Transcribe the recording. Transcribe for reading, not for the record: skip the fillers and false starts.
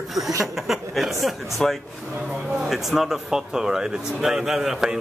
It's like, it's not a photo, right? It's No, not a photo.